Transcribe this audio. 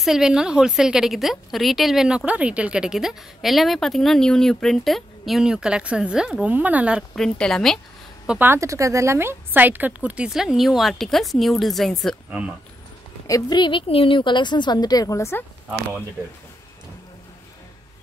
Wholesale வேணாலும் wholesale கிடைக்குது, retail வேணுன்னா கூட ரீட்டைல் கிடைக்குது. எல்லாமே பார்த்தீங்கன்னா new new print, new new collections, ரொம்ப நல்லாயிருக்கு பிரிண்ட் எல்லாமே. இப்போ பார்த்துட்டு இருக்கிறது எல்லாமே side cut குர்த்திஸில் new articles, new designs. ஆமாம். Every week new new collections வந்துட்டே இருக்கும்ல சார்? ஆமாம், வந்துட்டே இருக்கும்.